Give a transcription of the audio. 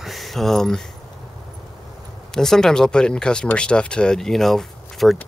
And sometimes I'll put it in customer stuff to, you know, for